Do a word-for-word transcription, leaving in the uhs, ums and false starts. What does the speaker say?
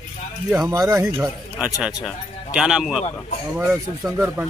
ये हमारा ही घर है। अच्छा अच्छा, क्या नाम हुआ आपका? हमारा शिवशंकर पांडे।